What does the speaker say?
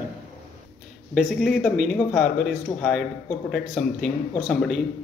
Basically, the meaning of harbor is to hide or protect something or somebody.